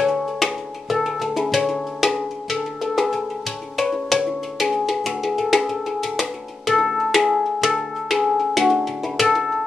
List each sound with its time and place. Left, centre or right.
0.0 s music: centre
1.7 s cowbell: centre
3.7 s music: centre